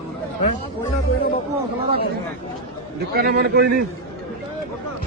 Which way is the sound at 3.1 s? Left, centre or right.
Right.